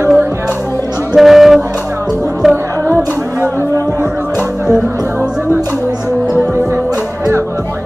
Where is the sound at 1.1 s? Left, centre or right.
Centre.